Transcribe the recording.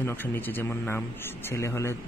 নকশার নিচে যেমন নাম, ছেলে হলে।